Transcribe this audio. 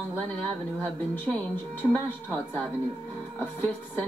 Lenin Avenue have been changed to Mashtots Avenue, a 5th century.